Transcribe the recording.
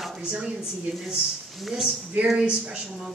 Resiliency in this very special moment.